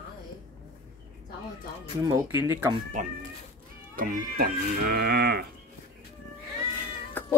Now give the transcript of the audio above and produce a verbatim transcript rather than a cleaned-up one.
你走啊走！你冇見啲咁笨，咁笨啊！